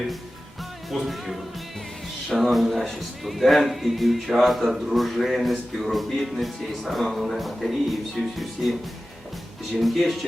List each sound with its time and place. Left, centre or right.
0.9 s speech: centre
9.8 s speech: centre